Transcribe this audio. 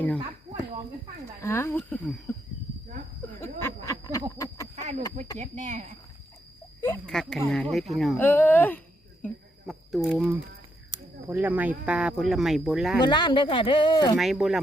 น้อง อ้าว ถ้าลูกไปเจ็บแน่ คักขนาดเลยพี่น้อง เออ มักตูม ผลไม้ป่าผลไม้โบราณ โบราณเด้อค่ะเด้อ สมัยโบราณ